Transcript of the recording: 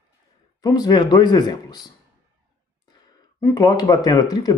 Vamos ver dois exemplos. Um clock batendo a